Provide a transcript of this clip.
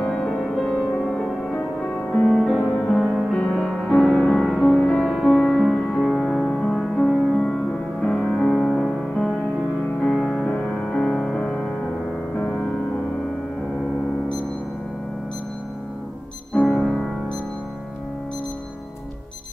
(no speech)